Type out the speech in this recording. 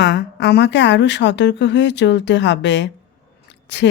আমাকে আরও সতর্ক হয়ে চলতে হবে।